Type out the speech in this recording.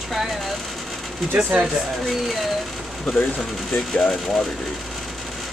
Triad. You just had to ask. Three, But there is a big guy in Waterdeep.